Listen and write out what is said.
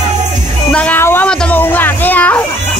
Nangawa man to unga kaya.